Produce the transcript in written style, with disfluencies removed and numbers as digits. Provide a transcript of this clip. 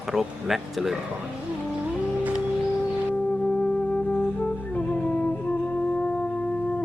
เคารพและเจริญพร